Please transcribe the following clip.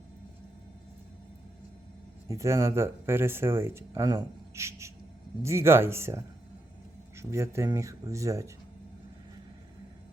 І це треба переселити. Ану, двигайся, щоб я те міг взяти.